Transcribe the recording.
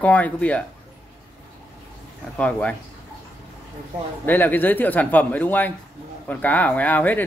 Koi quý vị ạ. Cá koi của anh. Đây là cái giới thiệu sản phẩm ấy đúng không anh? Còn cá ở ngoài ao hết rồi.